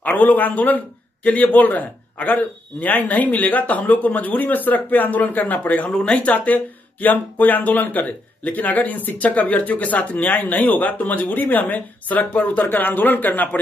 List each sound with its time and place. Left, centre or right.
0.0 s speech: left
5.9 s speech: centre; by 13.6 s left